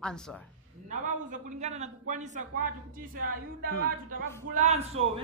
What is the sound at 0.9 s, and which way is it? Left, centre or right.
A man's voice, right.